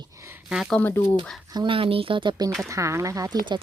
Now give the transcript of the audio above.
นะก็มาดูข้างหน้านี้ก็จะเป็นกระถางนะคะ ที่จะ